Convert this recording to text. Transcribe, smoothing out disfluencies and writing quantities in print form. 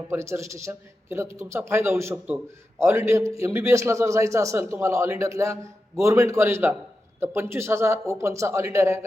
पर्यायचं registration केलं तर तुमचा फायदा होऊ शकतो. ऑल इंडिया MBBSला जर जायचं असेल तुम्हाला ऑल इंडियातल्या गव्हर्नमेंट कॉलेजला, तर 25,000 ओपनचा all India rank.